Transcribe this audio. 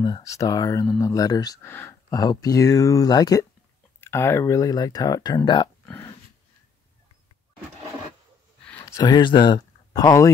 The star and then the letters. I hope you like it. I really liked how it turned out. So here's the poly.